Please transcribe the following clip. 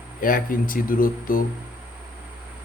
1 ইঞ্চি দূরত্ব।